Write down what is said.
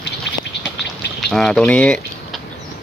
ตรงนี้